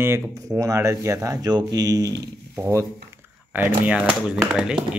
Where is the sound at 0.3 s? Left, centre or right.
Right.